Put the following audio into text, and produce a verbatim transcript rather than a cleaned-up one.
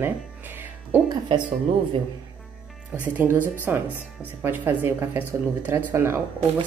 Né? O café solúvel, você tem duas opções. Você pode fazer o café solúvel tradicional ou você